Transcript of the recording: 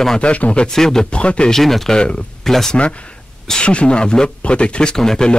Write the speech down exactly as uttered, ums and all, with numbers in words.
Avantages qu'on retire de protéger notre placement sous une enveloppe protectrice qu'on appelle le